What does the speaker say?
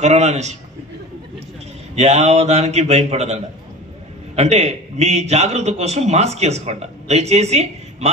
Corona అనేసి. యావదానికి భయం పడదండ. అంటే మీ జాగ్రత్త కోసం మాస్క్ వేసుకోండి దయచేసి.